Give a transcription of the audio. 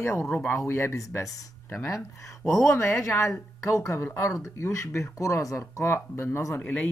والربع هو يابس بس، تمام. وهو ما يجعل كوكب الأرض يشبه كرة زرقاء بالنظر إليه.